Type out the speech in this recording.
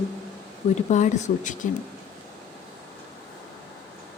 ഒരുപാട് സൂക്ഷിക്കണം.